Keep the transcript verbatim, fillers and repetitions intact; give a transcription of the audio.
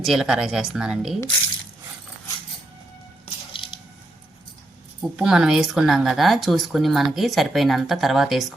జీలకర్ర వేసేస్తున్నానండి. ఉప్పు మనం వేసుకున్నాం కదా, చూసుకుని మనకి సరిపోయినంత తర్వాత వేసుకో.